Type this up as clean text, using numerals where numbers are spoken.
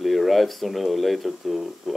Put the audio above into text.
Arrive sooner or later to